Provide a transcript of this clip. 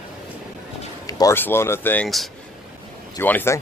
Barcelona things. Do you want anything?